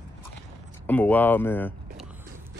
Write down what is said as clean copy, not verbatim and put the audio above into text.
I'm a wild man.